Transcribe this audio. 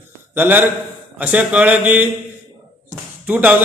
जाल्यार अशें कळ्ळें की 2000.